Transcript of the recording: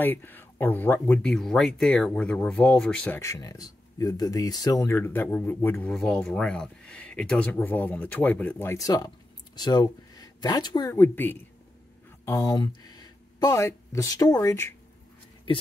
Light would be right there where the revolver section is. The cylinder that would revolve around. It doesn't revolve on the toy, but it lights up. So that's where it would be. But the storage is